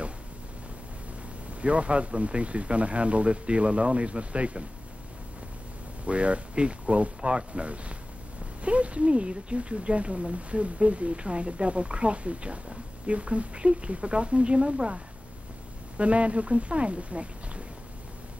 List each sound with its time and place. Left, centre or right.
1.6 s speech: right
6.0 s speech: right
16.0 s speech: right